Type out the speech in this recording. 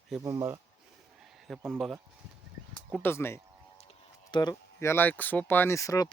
हे पण बघा, हे पण बघा, कुठंच नाही. तर याला एक सोपा आणि सरळ.